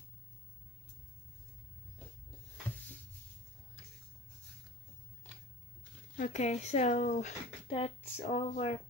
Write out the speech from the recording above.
Okay, so that's all of our